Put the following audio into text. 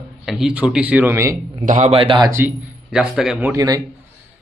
आणि ही छोटीशी रूम आहे, 10 बाय 10ची, जास्त काही मोठी नाही.